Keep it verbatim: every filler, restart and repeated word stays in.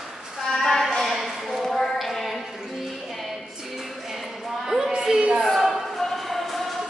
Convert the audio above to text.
Five and four and three and two and one and Oopsies. go.